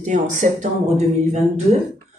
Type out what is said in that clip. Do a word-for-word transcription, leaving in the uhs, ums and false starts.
En septembre deux mille vingt-deux.